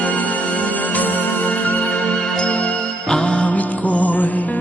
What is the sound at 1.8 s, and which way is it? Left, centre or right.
Music, left.